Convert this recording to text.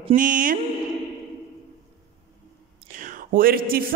2، وارتفاع.